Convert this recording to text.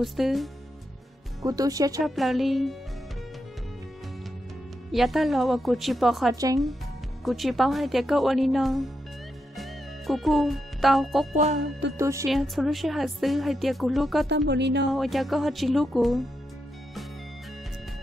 Sư cú tu sẽ chắp lại li. Giá ta lo và cú chỉ bỏ khó tránh, cú chỉ bảo hai tiệt câu ô li nó. Cú cú tao có qua tu tu xia số lúc xia hạ sư hai tiệt cú lu có tam bộ li nó, ở cha có họ chỉ lu cú.